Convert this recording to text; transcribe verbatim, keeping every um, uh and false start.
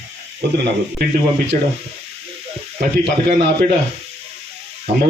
వద్దు నాకు. ఇంటికి పంపించాడా? ప్రతి పథకాన్ని ఆపాడా? అమ్మ.